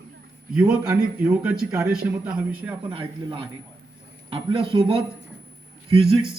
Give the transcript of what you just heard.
युवक आणि युवकाची कार्यक्षमता हा विषय आपण ऐकलेला आहे. आपल्यासोबत फिजिक्स.